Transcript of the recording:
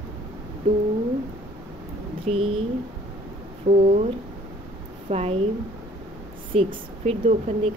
2 3 4 5 6, फिर 2 फंदे।